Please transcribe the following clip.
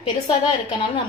பெருசாக தான் இருக்கனால நான்